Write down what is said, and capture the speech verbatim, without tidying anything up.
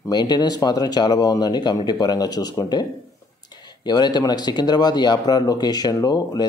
Maintenance మాత్రం చాలా బాగుందండి కమ్యూనిటీ పరంగా చూసుకుంటే. ఎవరైతే మనకు సికింద్రాబాద్ యాప్రాల్ లొకేషన్లో లేదా.